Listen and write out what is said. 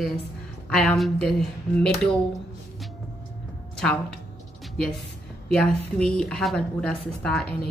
I am the middle child. Yes, we are three. I have an older sister and a